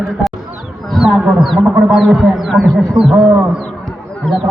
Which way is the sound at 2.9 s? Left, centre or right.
Centre.